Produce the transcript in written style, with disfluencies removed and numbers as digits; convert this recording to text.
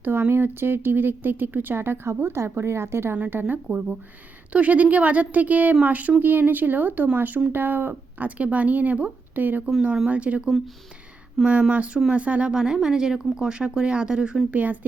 তো আমি হচ্ছে টিভি দেখতে দেখতে একটু চাটা খাবো, তারপরে রাতে রান্না টান্না করবো। তো সেদিনকে বাজার থেকে মাশরুম কিনে এনেছিল, তো মাশরুমটা আজকে বানিয়ে নেব। তো এরকম নর্মাল যেরকম মাশরুম মশালা বানায়, মানে যেরকম কষা করে আদা রসুন পেঁয়াজ দিয়ে।